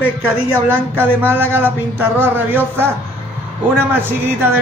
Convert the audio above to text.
Pescadilla blanca de Málaga, la pintarroja rabiosa, una masigrita del